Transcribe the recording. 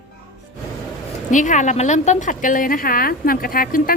นี่ค่ะเรามาเริ่มต้นผัดกันเลยนะคะนำกระทะขึ้นตั้ง